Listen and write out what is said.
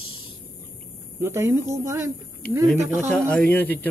Natahimik ko ba rin? Tahimik na siya. Ayaw niya.